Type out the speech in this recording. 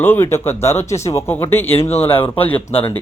వీటి యొక్క ధర వచ్చేసి ఒక్కొక్కటి 850 రూపాయలు చెప్తున్నారండి.